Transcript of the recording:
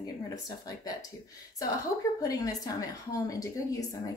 Getting rid of stuff like that too. So I hope you're putting this time at home into good use. I'm